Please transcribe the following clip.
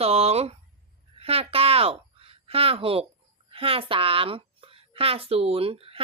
2 59 56 53 50